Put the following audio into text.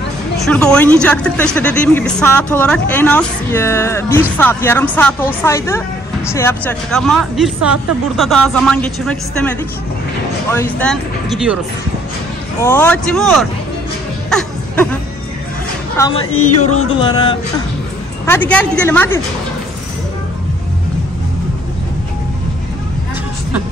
Şurada oynayacaktık da işte dediğim gibi saat olarak en az bir saat, yarım saat olsaydı şey yapacaktık ama bir saatte burada daha zaman geçirmek istemedik. O yüzden gidiyoruz. Oo Timur. Ama iyi yoruldular ha. Hadi gel gidelim hadi.